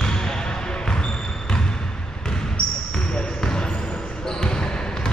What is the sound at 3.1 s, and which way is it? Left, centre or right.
Basketball bounce, left.